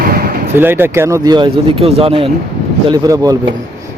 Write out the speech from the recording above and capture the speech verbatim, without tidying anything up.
ফিলাইটা কেন দেওয়া হয় যদি কেউ জানেন তাহলে পরে বলবেন।